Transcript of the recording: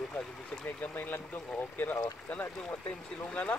Duha jud bisag may gamay landong, oh, okay ra oh. Kana jud wa tay silungan na.